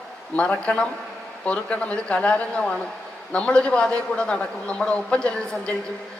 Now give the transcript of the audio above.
മറക്കണം, പൊറുക്കണം. ഇത് കലാരംഗമാണ്. നമ്മളൊരു പാതയിൽ കൂടെ നടക്കും, നമ്മുടെ ഒപ്പം ചിലർ സഞ്ചരിക്കും.